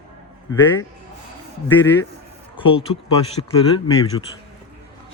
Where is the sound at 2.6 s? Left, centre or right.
Centre.